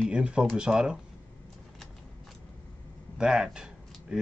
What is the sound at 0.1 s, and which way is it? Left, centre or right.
Speech, centre.